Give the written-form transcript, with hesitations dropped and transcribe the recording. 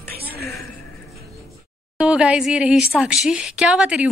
तो गाइज ये रही साक्षी। क्या हुआ तेरी?